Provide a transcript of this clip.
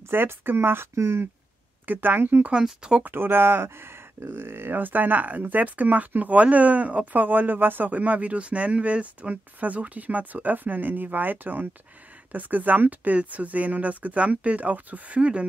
selbstgemachten Gedankenkonstrukt oder aus deiner selbstgemachten Rolle, Opferrolle, was auch immer, wie du es nennen willst, und versuch dich mal zu öffnen in die Weite und das Gesamtbild zu sehen und das Gesamtbild auch zu fühlen.